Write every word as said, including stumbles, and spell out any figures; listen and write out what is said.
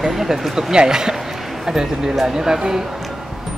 Kayaknya ada tutupnya ya, ada jendelanya, tapi.